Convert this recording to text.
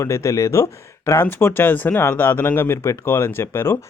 అయితే లేదు. Transport charges అని అదనంగా మీరు పెట్టుకోవాలని చెప్పారు.